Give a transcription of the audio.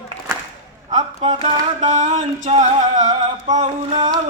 आप्पादादांच्या पाऊला.